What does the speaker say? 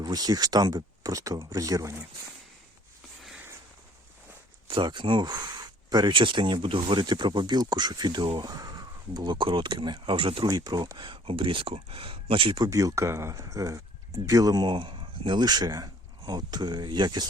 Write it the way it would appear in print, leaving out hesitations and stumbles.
В усіх штамби просто розірвані. Так, ну, в першій частині я буду говорити про побілку, щоб відео було короткими, а вже другий про обрізку. Значить, побілка. Білимо не лише от якісно.